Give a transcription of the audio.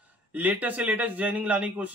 Latest से latest designing लाने की कोशिश।